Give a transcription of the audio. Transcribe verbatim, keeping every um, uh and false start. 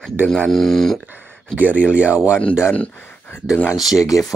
Dengan gerilyawan dan dengan Che Guevara.